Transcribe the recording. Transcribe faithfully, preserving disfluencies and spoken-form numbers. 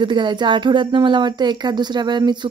घालायचं. आठवड्यातनं मला वाटतं एखाद दुसऱ्या वेळा मी चूक.